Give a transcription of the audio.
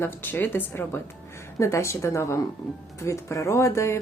Навчитись робити. Не те, що дано вам від природи.